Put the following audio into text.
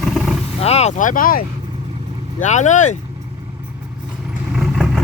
อ้าวถอยไป ยาวเลย